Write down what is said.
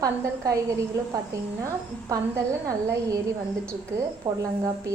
பந்தல் காய்கறிகளும் பார்த்திங்கன்னா பந்தலில் நல்லா ஏறி வந்துட்டுருக்கு. புடலங்காய்,